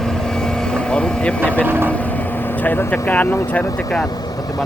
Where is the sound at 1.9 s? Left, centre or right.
Left.